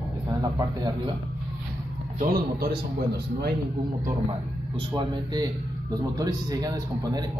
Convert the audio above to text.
Están en la parte de arriba. Todos los motores son buenos, no hay ningún motor malo. Usualmente los motores, si se llegan a descomponer,